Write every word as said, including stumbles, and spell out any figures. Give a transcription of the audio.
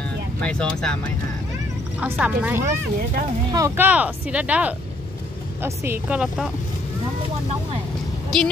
ไม่สองสามไม่ห้า เอาสามไม้ เขาก็สีละเด้อเอาสีก็เราต้อง กิน.